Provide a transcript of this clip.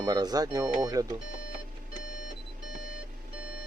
Камера заднього огляду.